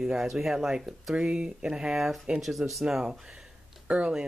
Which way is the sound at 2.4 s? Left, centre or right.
Centre.